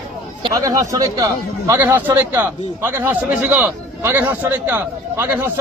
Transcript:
পাকে 700 টাকা, পাকে 700 টাকা, পাকে 700 বেশি গো, পাকে 700 টাকা, পাকে 700।